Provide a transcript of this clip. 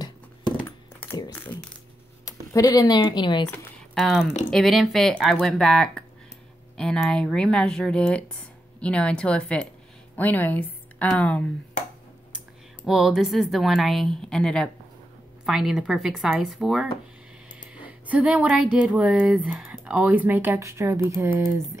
Seriously. Put it in there. Anyways, if it didn't fit, I went back and I remeasured it, you know, until it fit. Well, anyways, well, this is the one I ended up finding the perfect size for. So then what I did was always make extra because